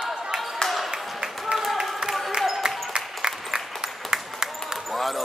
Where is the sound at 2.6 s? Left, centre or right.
Right.